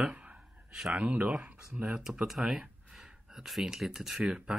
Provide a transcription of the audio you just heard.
Chang då, som det heter på thai. Ett fint litet fyrpack.